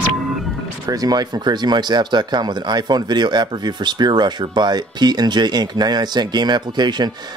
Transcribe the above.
Crazy Mike from CrazyMikesApps.com with an iPhone video app review for Spear Rusher by P&J Inc. 99-cent game application.